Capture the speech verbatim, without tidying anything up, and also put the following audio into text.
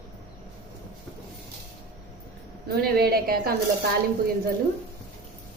నూనె వేడెక్కాక అందులో తాలింపు గింజలు.